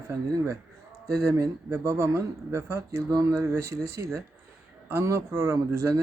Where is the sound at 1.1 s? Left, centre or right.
Right.